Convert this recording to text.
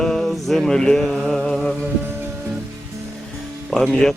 Земля. Пам'ятай.